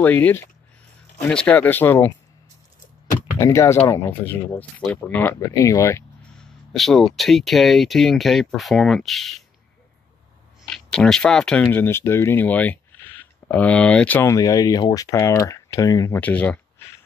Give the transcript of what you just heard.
Completed, and it's got this little, and guys, I don't know if this is worth a flip or not, but anyway, this little TNK Performance. And there's 5 tunes in this dude anyway. It's on the 80 horsepower tune, which is a